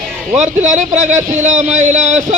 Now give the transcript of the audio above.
వర్ధిల్లాలి ప్రగతిశీల మహిళా.